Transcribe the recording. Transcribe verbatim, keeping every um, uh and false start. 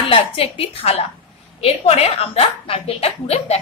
লাগছে একটি থালা। এরপরে আমরা নারকেলটা কুড়ে।